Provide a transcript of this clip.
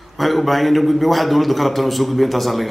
Waxay u baahan yihiin gudbiya, waxa dowladdu ka rabtana uu soo gudbiya. Intaasaa laga.